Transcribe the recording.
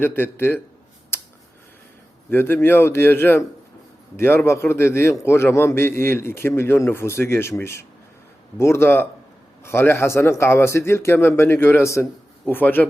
Etti. Dedim ya diyeceğim, Diyarbakır dediğin kocaman bir il, 2 milyon nüfusu geçmiş. Burada Hali Hasan'ın kahvesi değil ki hemen beni göresin. Ufacık.